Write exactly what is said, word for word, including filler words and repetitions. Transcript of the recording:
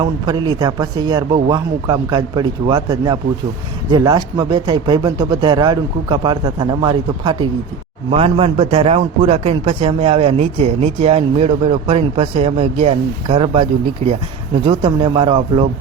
Round ફરી લીધા પછી યાર બહુ વાહમું કામકાજ પડી ગયું, વાત જ ના પૂછો. જે લાસ્ટમાં બેઠા એ ભાઈબંધ તો બધા રાડું કૂકા પાડતા હતા ને અમારી તો ફાટી રહી હતી. માન માન બધા રાઉન્ડ પૂરા કરીને પછી અમે આવ્યા નીચે. નીચે આવીને મેળો મેળો ફરીને પછી અમે ગયા ઘર બાજુ નીકળ્યા. અને જો તમને મારો આ બ્લોગ.